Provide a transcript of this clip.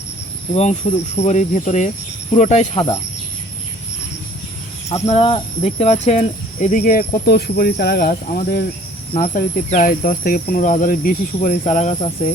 এবং সুপারির ভেতরে পুরোটাই সাদা। আপনারা দেখতে পাচ্ছেন এদিকে কত সুপারি চারা গাছ। আমাদের নার্সারিতে প্রায় 10 থেকে 15 হাজারের বেশি সুপারি চারা গাছ আছে।